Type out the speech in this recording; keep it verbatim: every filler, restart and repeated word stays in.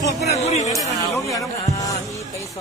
ส่วนผู้นั้นผู้นี้เนี่ยลงเรือน้ำ ไป